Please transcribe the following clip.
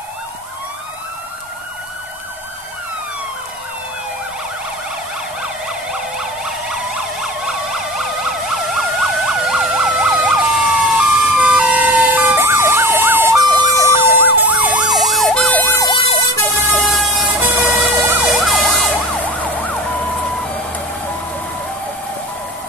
(no speech)